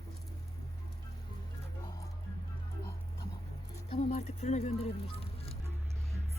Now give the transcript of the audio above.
Tamam. Tamam, artık fırına gönderebilirsin.